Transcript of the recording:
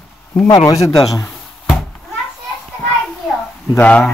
Ну, морозит даже. Да.